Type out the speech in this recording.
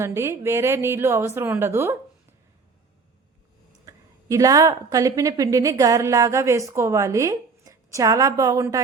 అండి, వేరే నీళ్ళు అవసరం ఉండదు. ఇలా కలిపిన పిండిని గారెలాగా వేసుకోవాలి. చాలా బాగుంటాయి.